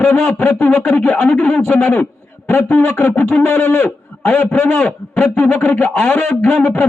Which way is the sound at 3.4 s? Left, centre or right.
Left.